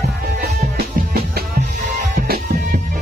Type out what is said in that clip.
(no speech)